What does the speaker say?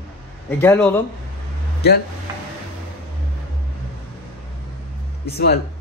E gel oğlum. Gel. İsmail.